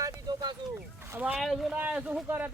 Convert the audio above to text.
દીધો પાછું. હવે આયો છું ને આયો છું, શું કરે?